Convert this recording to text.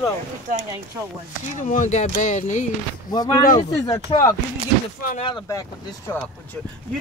Everything ain't yours. She the one got bad knees. Well, Ron, this is a truck. You can get in the front or the back with this truck. With you.